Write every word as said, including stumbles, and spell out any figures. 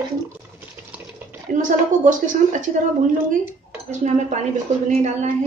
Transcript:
इन मसालों को गोश्त के साथ अच्छी तरह भून लूँगी। इसमें हमें पानी बिल्कुल भी नहीं डालना है।